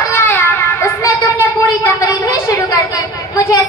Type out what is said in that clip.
आया, उसमें तुमने पूरी तकरीर ही शुरू कर दी। मुझे।